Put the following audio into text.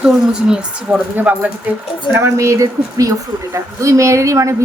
তরমুজ নিয়ে এসেছি বড় দিকে বাবুরা খেতে, মানে আমার মেয়েদের খুব প্রিয় ফ্রুট এটা, দুই মেয়েদেরই মানে।